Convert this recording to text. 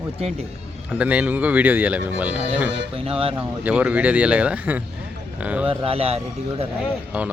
వచ్చేంటి. అంటే నేను ఇంకో వీడియో తీయలే మిమ్మల్ని. అదే పోయిన వారం. ఎవరు వీడియో తీయలే కదా. ఎవరు రాలే, ఆ రెడ్డి కూడా రాలే. అవును.